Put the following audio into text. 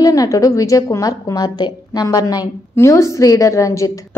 నటుడు విజయ్ కుమార్ కుమార్తె. Number 9 news reader Ranjith.